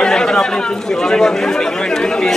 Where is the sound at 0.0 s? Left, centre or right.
Centre.